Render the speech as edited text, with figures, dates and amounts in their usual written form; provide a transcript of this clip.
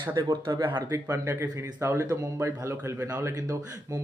সাথে করতে হবে হার্দিক পান্ডিয়াকে ফিনিশ, তাহলে তো মুম্বাই ভালো খেলবে, নাহলে কিন্তু মুম্বাই।